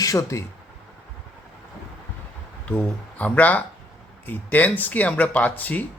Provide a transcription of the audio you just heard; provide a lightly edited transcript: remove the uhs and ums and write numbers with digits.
ভবিষ্যতে। তো আমরা এই টেন্সকে আমরা পাচ্ছি।